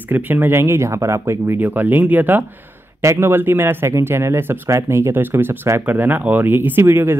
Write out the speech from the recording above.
Description में जाएंगे, जहां पर आपको एक वीडियो का लिंक दिया था। टेक्नो बल्ती मेरा सेकंड चैनल है, सब्सक्राइब नहीं किया तो इसको भी सब्सक्राइब कर देना। और ये इसी वीडियो के